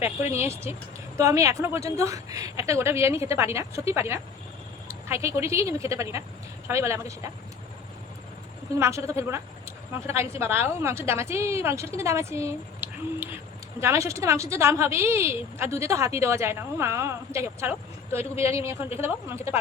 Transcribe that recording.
Pack করে নিয়ে এসেছি। তো আমি এখনও পর্যন্ত একটা গোটা বিরিয়ানি খেতে পারি না, সত্যি পারি না। খাই খাই করি ঠিকই, কিন্তু খেতে পারি না। সবাই বলে আমাকে সেটা। কিন্তু মাংসটা তো ফেলবো না, মাংসটা খাই নিচ্ছি। বাবা, ও মাংসের দাম আছে, মাংসের কিন্তু দাম আছে। জামাই ষষ্ঠীতে মাংসের যে দাম হবে, আর দুধে তো হাতি দেওয়া যায় না। ও মা, যাই হোক ছাড়ো। তো এইটুকু বিরিয়ানি আমি এখন রেখে দেবো, আমি খেতে পারবো।